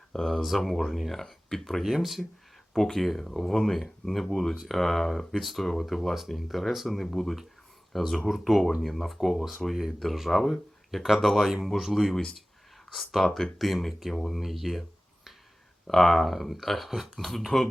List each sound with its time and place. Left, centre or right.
0.1 s speech: centre
1.8 s speech: centre
2.7 s speech: centre
11.4 s speech: centre
13.2 s speech: centre
13.6 s speech: centre